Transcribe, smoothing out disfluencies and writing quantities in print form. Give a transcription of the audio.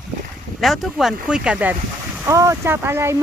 แล้วทุกวันคุยกันแบบ โอ้จับอะไร